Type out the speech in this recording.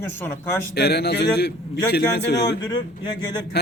Gün sonra karşıdan gelir Eren az önce bir kelime ya kendini söyledi. öldürür ya gelir.